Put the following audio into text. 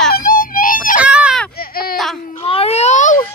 Mario?